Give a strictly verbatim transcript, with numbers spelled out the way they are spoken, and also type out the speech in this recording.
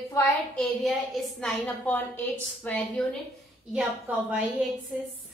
Required area is nine upon eight square unit. ये आपका Y axis.